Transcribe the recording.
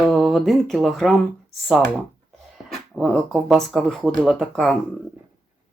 1 кілограм сала. Ковбаска виходила така.